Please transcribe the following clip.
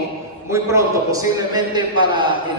Muy pronto, posiblemente para el